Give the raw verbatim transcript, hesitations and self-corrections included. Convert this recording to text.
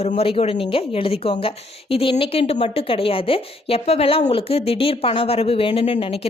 ஒரு முறை கூட நீங்கள் எழுதிக்கோங்க. இது என்றைக்குன்ட்டு மட்டும் கிடையாது, எப்போவெல்லாம் உங்களுக்கு திடீர் பண வரவு வேணும்னு நினைக்கிறீங்க.